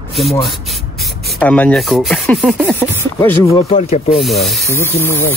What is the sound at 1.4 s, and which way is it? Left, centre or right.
Speech, centre.